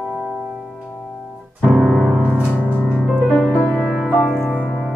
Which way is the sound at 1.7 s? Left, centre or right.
Centre.